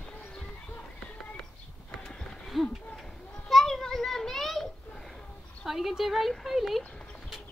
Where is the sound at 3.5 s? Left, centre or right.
Centre.